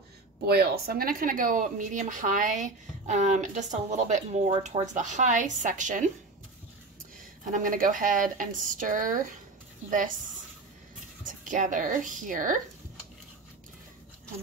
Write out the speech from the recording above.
boil. So I'm going to kind of go medium high, just a little bit more towards the high section. And I'm going to go ahead and stir this together here. And